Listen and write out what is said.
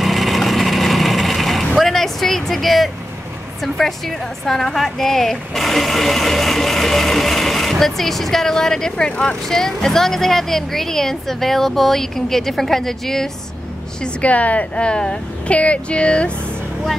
What a nice treat to get some fresh juice on a hot day. Let's see, she's got a lot of different options. As long as they have the ingredients available, you can get different kinds of juice. She's got carrot juice.